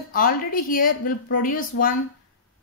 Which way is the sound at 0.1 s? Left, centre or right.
Left.